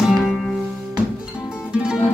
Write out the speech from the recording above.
(no speech)